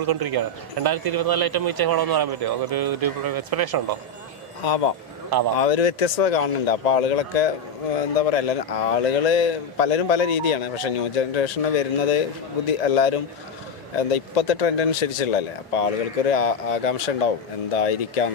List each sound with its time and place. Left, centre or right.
0.0 s speech: right
4.6 s speech: left